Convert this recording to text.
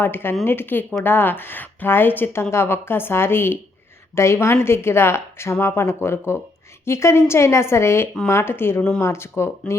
వాటికన్నిటికీ కూడా ప్రాయశ్చిత్తంగా ఒక్కసారి దైవాన్ని దగ్గర క్షమాపణ కోరుకో. ఇక నుంచైనా సరే మాట తీరును మార్చుకో. నీ.